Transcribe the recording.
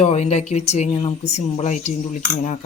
Joint ആക്കി വെച്ച് കഴിഞ്ഞാൽ നമുക്ക് സിമ്പിളായിട്ട് ഇതിന്റെ ഉള്ളിലേക്ക് ഇങ്ങനെ ആക്കാം.